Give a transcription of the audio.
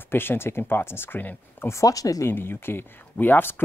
Patients taking part in screening. Unfortunately, in the UK, we have